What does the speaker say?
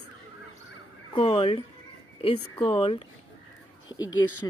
Is called egation.